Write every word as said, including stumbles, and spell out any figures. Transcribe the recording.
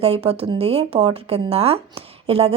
అయిపోతుంది పౌడర్ కింద. ఇలాగ.